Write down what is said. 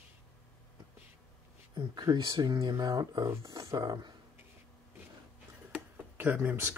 Increasing the amount of cadmium.